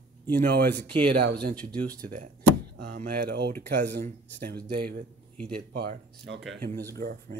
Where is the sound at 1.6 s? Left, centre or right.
Centre.